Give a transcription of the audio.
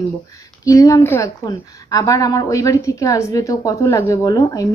কিনলাম তো এখন, আবার আমার ওই বাড়ি থেকে আসবে তো কত লাগবে বলো?